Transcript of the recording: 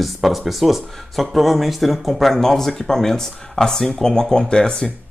Para as pessoas, só que provavelmente teriam que comprar novos equipamentos, assim como acontece.